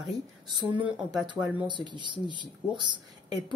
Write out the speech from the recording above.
Son nom en patois allemand, ce qui signifie ours, est